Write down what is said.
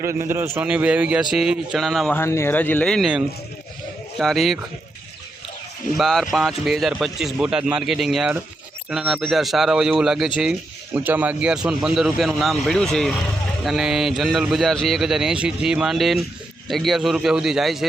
ખેડૂત મિત્રો, સોનીભાઈ આવી ગયા છે ચણાના વાહનની હરાજી લઈને. તારીખ 12/5/2025, બોટાદ માર્કેટિંગ યાર્ડ. ચણાના બજાર સારા હોય એવું લાગે છે. ઊંચામાં 1115 રૂપિયાનું નામ પડ્યું છે અને જનરલ બજાર છે 1080થી માંડીને 1100 રૂપિયા સુધી જાય છે.